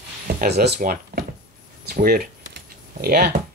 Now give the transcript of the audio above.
as this one. It's weird. But yeah.